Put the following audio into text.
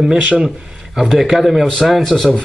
Mission of the Academy of Sciences of